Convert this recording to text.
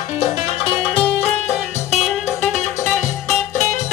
(no speech)